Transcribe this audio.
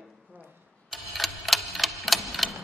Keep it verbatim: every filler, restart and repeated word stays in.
Right.